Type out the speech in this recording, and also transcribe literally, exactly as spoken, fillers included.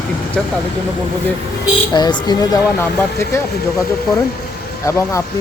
কিনতে চান, তাদের জন্য বলবো যে স্ক্রিনে দেওয়া নাম্বার থেকে আপনি যোগাযোগ করেন এবং আপনি।